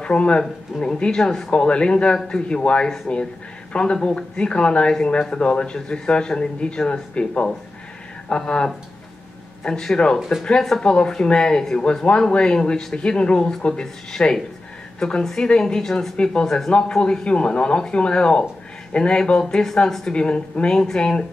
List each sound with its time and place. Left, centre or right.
0.0 s a man's voice: left
14.1 s speech: centre
17.0 s a man's voice: centre